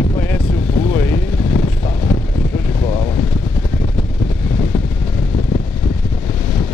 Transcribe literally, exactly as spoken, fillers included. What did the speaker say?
Conhece o Bu aí, vou te falar, show de bola.